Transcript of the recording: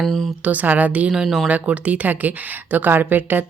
তো সারাদিন ওই নোংরা করতেই থাকে, তো কার্পেটটা।